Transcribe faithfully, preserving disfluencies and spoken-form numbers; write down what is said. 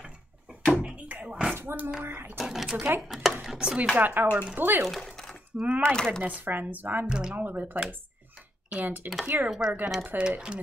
I think I lost one more. I did, it's okay. So we've got our blue. My goodness, friends, I'm going all over the place. And in here, we're gonna put